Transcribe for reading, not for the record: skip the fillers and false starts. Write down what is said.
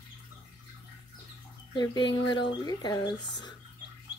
They're being little weirdos.